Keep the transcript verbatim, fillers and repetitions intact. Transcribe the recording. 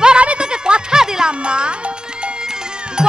এবার আমি তোকে কথা দিলাম মা।